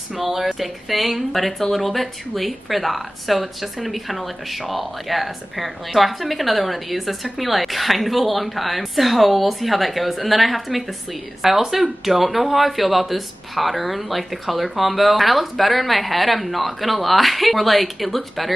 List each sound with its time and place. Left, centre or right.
0.2 s speech: centre